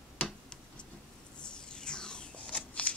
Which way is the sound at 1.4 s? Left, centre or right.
Centre.